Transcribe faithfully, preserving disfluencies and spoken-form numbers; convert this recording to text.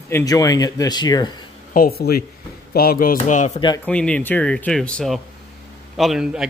enjoying it this year. Hopefully, if all goes well. I forgot to clean the interior too, so other than I